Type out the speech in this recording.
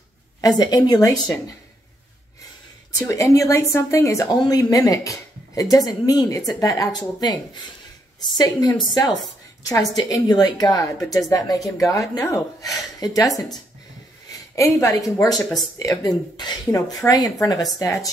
As an emulation. To emulate something is only mimic. It doesn't mean it's that actual thing. Satan himself tries to emulate God, but does that make him God? No, it doesn't. Anybody can worship and pray in front of a statue.